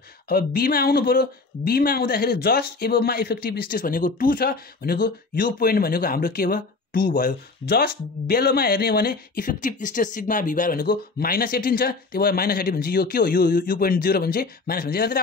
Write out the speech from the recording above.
अब बीमा आउनु पऱ्यो। बीमा आउँदाखेरि जस्ट एबोभमा इफेक्टिभ स्ट्रेस भनेको 2 छ, भनेको यो पोइन्ट भनेको हाम्रो के भयो? 2 भयो। जस्ट बेलोमा हेर्ने भने effective stress sigma भिबार भनेको -18 छ, त्यो भएर -18 भनेपछि यो के हो? यो पोइन्ट 0 भनेपछि माइनस भनेपछि यतातिर।